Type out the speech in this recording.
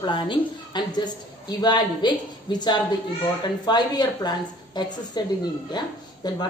Planning and just evaluate which are the important 5-year plans existed in India. Then what